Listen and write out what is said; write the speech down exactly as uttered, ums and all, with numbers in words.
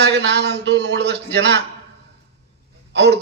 ನಾನಂತೂ ನೋಡಿದಷ್ಟು ಜನ ಅವ್ರ.